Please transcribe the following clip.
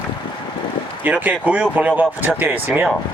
이렇게 고유 번호가 부착되어 있으며